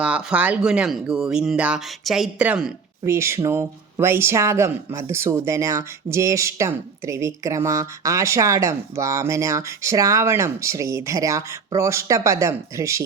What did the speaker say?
ഫാൽഗുനം Govinda, Chaithram Vishnu, Vaishakham Madhusudana, ജ്യേഷ്ഠം Trivikrama, Ashadha Vamana, Shravanam Sreedhara, പ്രോഷ്ഠപദം.